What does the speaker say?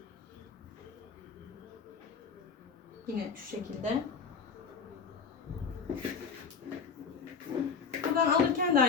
Yine şu şekilde. Buradan alırken de